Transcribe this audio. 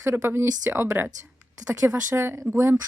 Który powinniście obrać. To takie wasze głębsze.